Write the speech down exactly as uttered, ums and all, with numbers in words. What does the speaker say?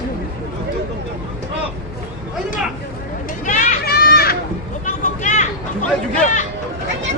죽여 죽여.